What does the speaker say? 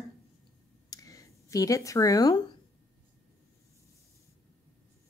Feed it through.